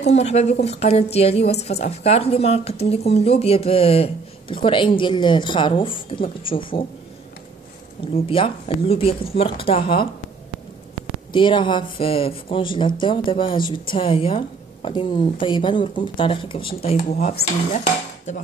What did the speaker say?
مرحبا بكم في القناة ديالي وصفه أفكار. اليوم غنقدم لكم اللوبيا بالكرعين ديال الخروف. كما كتشوفوا اللوبيا، هاد اللوبيا كنت مرقداها دايراها في congélateur، دابا جبتها هي غادي نطيبها، نوريكم الطريقة كيفاش نطيبوها. بسم الله. دابا.